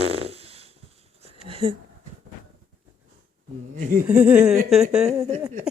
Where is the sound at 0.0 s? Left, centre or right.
Centre.